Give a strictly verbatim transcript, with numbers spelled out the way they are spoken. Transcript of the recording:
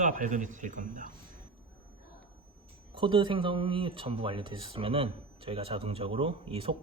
발급이 될 겁니다. 코드 생성이 전부 완료되셨으면은 저희가 자동적으로 이 속.